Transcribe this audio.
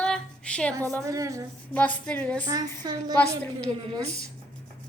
Şey yapalım. Bastırırız. Bastırırız. Ben sarıları Bastırıp yapıyorum. geliriz.